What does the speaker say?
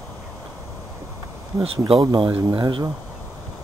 There's some golden eyes in there as well.